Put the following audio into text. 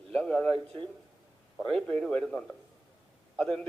എല്ലാ വ്യാഴാഴ്ചയും കുറേ പേര് വരുന്നുണ്ട്. അതെന്ത്?